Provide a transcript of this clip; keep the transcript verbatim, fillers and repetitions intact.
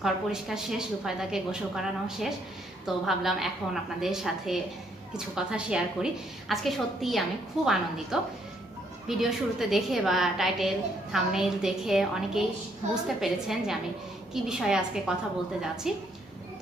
ঘর পরিষ্কার শেষ, রুফায়দাকে গোসল করানো শেষ। তো ভাবলাম এখন আপনাদের সাথে কিছু কথা শেয়ার করি। আজকে সত্যিই আমি খুব আনন্দিত। ভিডিও শুরুতে দেখে বা টাইটেল থাম্বনেইল দেখে অনেকেই বুঝতে পেরেছেন যে আমি কি বিষয়ে আজকে কথা বলতে যাচ্ছি।